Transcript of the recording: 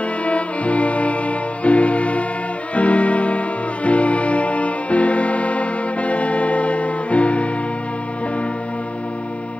(no speech)